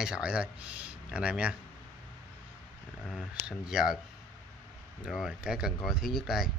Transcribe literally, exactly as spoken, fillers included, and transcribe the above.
Sợi thôi anh em nha. À, xanh giờ rồi, cái cần coi thứ nhất đây.